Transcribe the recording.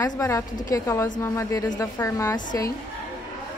Mais barato do que aquelas mamadeiras da farmácia, hein?